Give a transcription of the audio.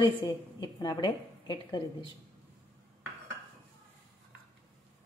છે એ પણ આપણે એડ કરી દઈશું.